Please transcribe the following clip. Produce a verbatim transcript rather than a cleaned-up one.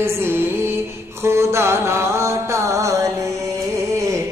मर्जी खुदा ना टाले।